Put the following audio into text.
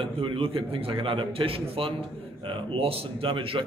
We look at things like an adaptation fund, loss and damage.